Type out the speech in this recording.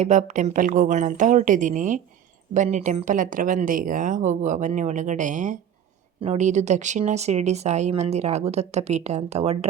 ಸಾಯಿಬಾಬಾ ಟೆಂಪಲ್ಗೆ ಹೋಗೋಣ ಅಂತ ಹೊರಟಿದ್ದೀನಿ. ಬನ್ನಿ, ಟೆಂಪಲ್ ಹತ್ರ ಬಂದೆ, ಈಗ ಹೋಗುವ ಬನ್ನಿ ಒಳಗಡೆ. ನೋಡಿ, ಇದು ದಕ್ಷಿಣ ಶಿರಡಿ ಸಾಯಿ ಮಂದಿರ ಹಾಗೂ ದತ್ತಪೀಠ ಅಂತ. ವಡ್ರ.